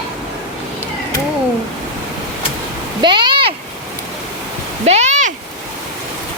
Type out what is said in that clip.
Oo. Be! Be!